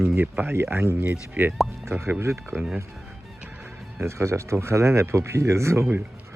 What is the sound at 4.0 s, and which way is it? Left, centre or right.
Speech, right.